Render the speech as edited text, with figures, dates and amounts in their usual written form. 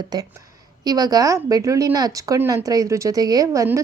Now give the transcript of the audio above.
ಇವಾಗ ಬೆಳ್ಳುಳ್ಳಿನ ಹಚ್ಕೊಂಡ ನಂತರ ಇದ್ರ ಜೊತೆಗೆ ಒಂದು